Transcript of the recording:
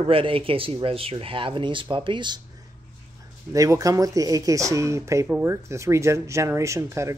Bred AKC registered Havanese puppies. They will come with the AKC paperwork, the 3-generation